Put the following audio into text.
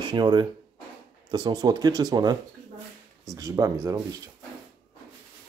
Śniory. To są słodkie czy słone? Z grzybami. Z grzybami, zarąbiście.